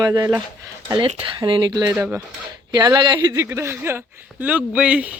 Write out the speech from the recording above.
जायला आलेत आणि निघलोय बाबा. याला काही तिकडं लुक बाई.